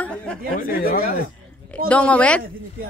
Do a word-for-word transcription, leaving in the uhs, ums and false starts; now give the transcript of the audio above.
Don Obed.